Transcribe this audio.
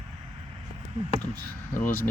Тут розмір.